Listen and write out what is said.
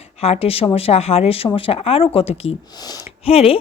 হার্টের সমস্যা, হাড়ের সমস্যা, আরও কত কী। হ্যাঁ রে।